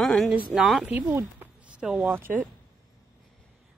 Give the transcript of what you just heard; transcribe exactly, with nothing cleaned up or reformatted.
Is not. People still watch it.